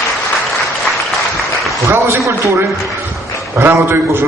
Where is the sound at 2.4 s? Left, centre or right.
Right.